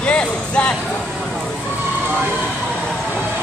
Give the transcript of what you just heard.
Yes, exactly.